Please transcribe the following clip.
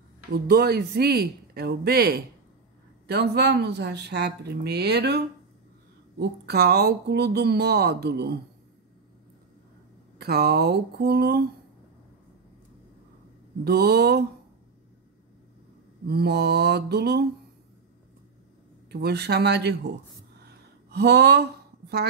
O 2i é o B. Então, vamos achar primeiro o cálculo do módulo. Cálculo do módulo, que eu vou chamar de Rho. Rho vai